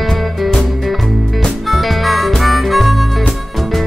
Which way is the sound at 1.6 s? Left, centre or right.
Centre.